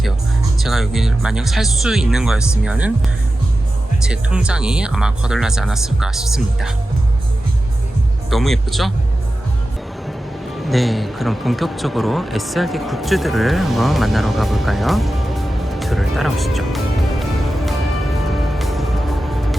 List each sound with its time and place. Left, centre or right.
0.6 s speech: centre
4.0 s speech: centre
8.3 s speech: centre
10.6 s speech: centre
18.3 s music: centre